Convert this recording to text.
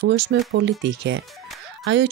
Politike. Ajo.